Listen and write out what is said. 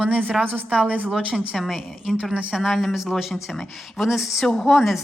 Вони зразу стали злочинцями, інтернаціональними злочинцями. Вони цього не